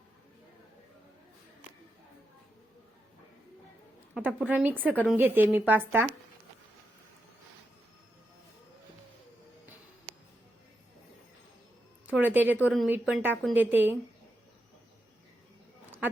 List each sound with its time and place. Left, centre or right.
4.1 s a woman's voice: centre
12.0 s a woman's voice: centre